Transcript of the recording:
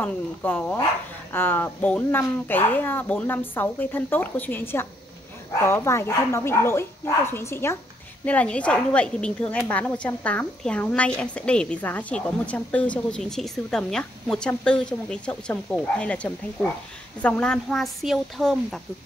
Còn có 4 5 cái 4 5 6 cái thân tốt cô chú anh chị ạ. Có vài cái thân nó bị lỗi nhá cô chú anh chị nhá. Nên là những cái chậu như vậy thì bình thường em bán là 180, thì hàng hôm nay em sẽ để với giá chỉ có 140 cho cô chú anh chị sưu tầm nhá. 140 cho một cái chậu trầm cổ hay là trầm thanh củi. Dòng lan hoa siêu thơm và cực.